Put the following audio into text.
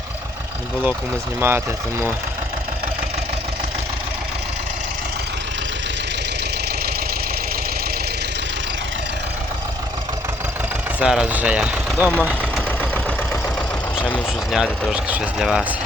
Не було кому знімати, тому зараз вже я вдома. Вже мушу зняти трошки щось для вас.